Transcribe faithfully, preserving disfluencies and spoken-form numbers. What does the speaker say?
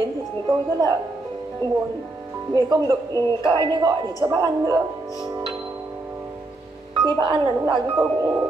Thì chúng tôi rất là buồn vì không được các anh ấy gọi để cho bác ăn nữa. Khi bác ăn là lúc nào chúng tôi cũng.